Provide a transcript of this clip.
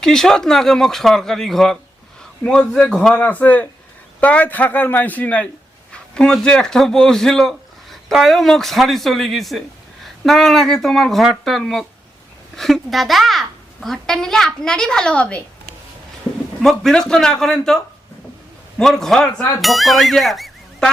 কিসত নাগে মোক সরকারি ঘর? মোর যে ঘর আছে তাই থাকার মাইসি নাই। মোর যে একটা বউ ছিল তাইও মোক ছাড়ি চলি গেছে। না নাকি তোমার ঘরটার মোক। দাদা, ঘরটা নিলে আপনারই ভালো হবে। মোক বিরক্ত না করেন তো। মোর ঘর যায় ভোগ করাই গিয়া।